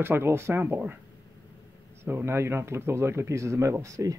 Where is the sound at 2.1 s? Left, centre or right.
Right.